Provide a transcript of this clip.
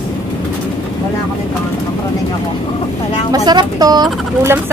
Wala kami pang nakapraning ako. Masarap to. Ulam sa